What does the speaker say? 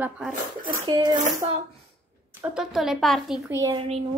La parte, perché un po' ho tolto le parti in cui erano inutili.